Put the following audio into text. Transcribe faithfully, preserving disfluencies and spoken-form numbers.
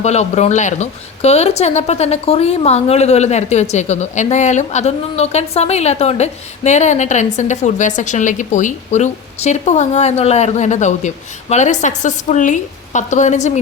പോലെ ഒബ്രോണിലായിരുന്നു. കയറി ചെന്നപ്പോൾ തന്നെ കുറേ മാങ്ങകൾ ഇതുപോലെ നിരത്തി വെച്ചേക്കുന്നു. എന്തായാലും അതൊന്നും നോക്കാൻ സമയമില്ലാത്തതുകൊണ്ട് നേരെ തന്നെ ട്രെൻഡ്സിന്റെ ഫുഡ് വെയർ സെക്ഷനിലേക്ക് പോയി ഒരു ചെരുപ്പ് വാങ്ങുക എന്നുള്ളതായിരുന്നു എന്റെ ദൗത്യം. വളരെ സക്സസ്ഫുള്ളി പത്ത് പതിനഞ്ച്.